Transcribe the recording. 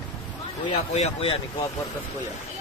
Kuya, kuya, kuya, ni kuha portas kuya.